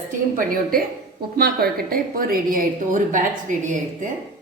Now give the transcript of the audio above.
Steam பண்ணி விட்டு உப்புமா கொழுக்கட்டை இப்போ ரெடி ஆகிடுது. ஒரு பேட்ச் ரெடி ஆகிடுது.